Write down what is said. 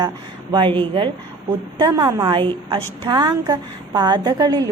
വഴികൾ ഉത്തമമായി അഷ്ടാംഗ പാതകളിലൂടെ.